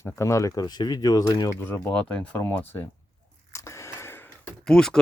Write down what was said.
На каналі, короче, відео за нього, дуже багато інформації. Пуск.